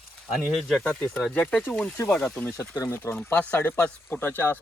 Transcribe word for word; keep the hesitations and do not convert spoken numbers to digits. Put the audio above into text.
आणि हे जटा तिसरा. जट्याची उंची बघा तुम्ही शेतकरी मित्रांनो, पाच साडेपाच फुटाच्या.